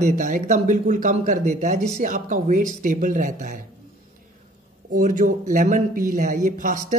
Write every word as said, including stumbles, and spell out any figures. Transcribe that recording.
देता है, एकदम बिल्कुल कम कर देता है, जिससे आपका वेट स्टेबल रहता है। और जो लेमन पील है ये फास्टेस्ट।